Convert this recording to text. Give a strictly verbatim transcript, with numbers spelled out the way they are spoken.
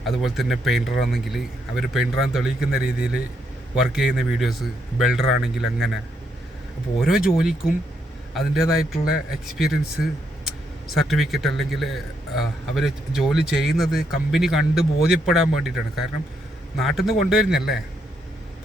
അതുപോലെ തന്നെ പെയിൻറ്റർ ആണെങ്കിൽ അവർ പെയിൻറ്ററാന്ന് തെളിയിക്കുന്ന രീതിയിൽ വർക്ക് ചെയ്യുന്ന വീഡിയോസ്, വെൽഡർ ആണെങ്കിൽ അങ്ങനെ. അപ്പോൾ ഓരോ ജോലിക്കും അതിന്റേതായിട്ടുള്ള എക്സ്പീരിയൻസ് സർട്ടിഫിക്കറ്റ് അല്ലെങ്കിൽ അവർ ജോലി ചെയ്യുന്നത് കമ്പനി കണ്ട് ബോധ്യപ്പെടാൻ വേണ്ടിയിട്ടാണ്. കാരണം നാട്ടിൽ നിന്ന് കൊണ്ടുവരുന്നല്ലേ.